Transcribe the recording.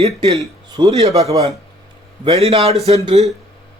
வீட்டில் சூரிய பகவான் வெளிநாடு சென்று.